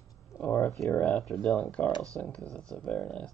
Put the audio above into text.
Or if you're after Dylan Carlson, because that's a very nice